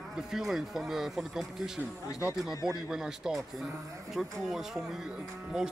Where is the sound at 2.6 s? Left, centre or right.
Centre.